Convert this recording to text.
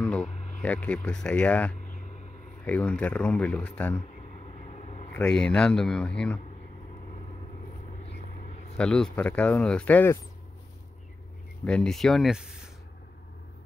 Ya que pues allá hay un derrumbe y lo están rellenando, me imagino. Saludos para cada uno de ustedes. Bendiciones.